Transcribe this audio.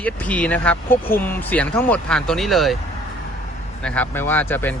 DSP นะครับ ควบคุมเสียงทั้งหมดผ่านตัวนี้เลย นะครับ ไม่ว่าจะเป็น